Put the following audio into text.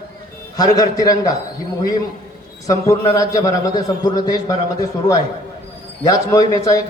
हर घर तिरंगा ही मोहीम संपूर्ण राज्यभरामध्ये, संपूर्ण देशभरामध्ये सुरू आहे. याच मोहिमेचा एक